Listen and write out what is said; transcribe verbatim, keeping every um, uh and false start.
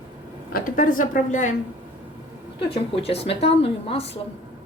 А тепер заправляємо, хто чим хоче, сметаною, маслом.